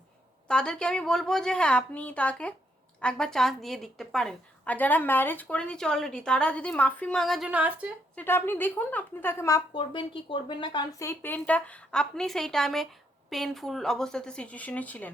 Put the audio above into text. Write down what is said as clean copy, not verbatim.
তাদেরকে আমি বলবো যে হ্যাঁ, আপনি তাকে একবার চান্স দিয়ে দেখতে পারেন। আর যারা ম্যারেজ করে নিচ্ছে অলরেডি, তারা যদি মাফি মাঙার জন্য আসছে, সেটা আপনি দেখুন আপনি তাকে মাফ করবেন কি করবেন না, কারণ সেই পেনটা আপনি সেই টাইমে পেনফুল অবস্থাতে সিচুয়েশনে ছিলেন।